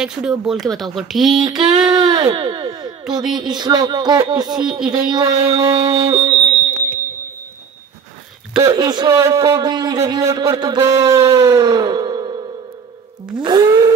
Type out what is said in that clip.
Next video बोल के बताऊंगा, ठीक है। तो भी इस लोग को इसी इधर ही तो इस को भी इधर ही करते।